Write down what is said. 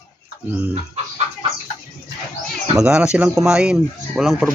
Magana silang kumain. Walang problema.